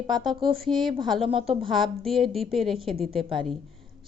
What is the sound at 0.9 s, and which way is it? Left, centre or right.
A woman's voice, centre.